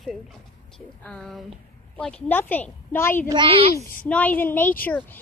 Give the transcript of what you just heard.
Food too. Like nothing. Not even Grass. Leaves. Not even nature.